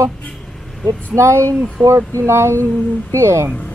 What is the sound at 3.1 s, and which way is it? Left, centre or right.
Speech, right.